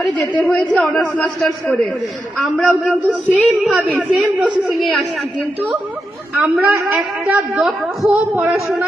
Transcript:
যেতে হয়েছে honours masters করে। আমরাও কিন্তু সেম ভাবে সেম প্রসেসিং এ আসছি, কিন্তু আমরা একটা দক্ষ পড়াশোনা।